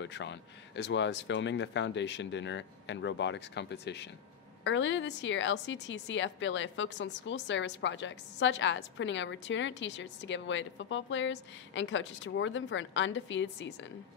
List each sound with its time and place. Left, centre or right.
0.0 s a woman's voice: left